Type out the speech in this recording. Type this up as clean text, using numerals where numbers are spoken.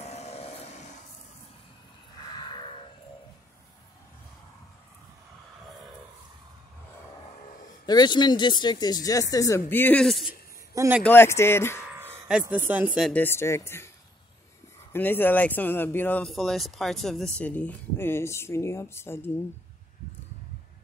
The Richmond District is just as abused and neglected as the Sunset District. And these are like some of the beautifulest parts of the city. It's really upsetting.